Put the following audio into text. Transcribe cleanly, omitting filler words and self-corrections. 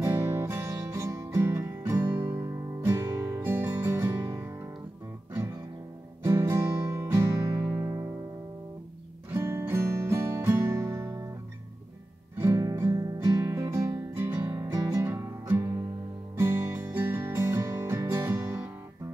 (no speech)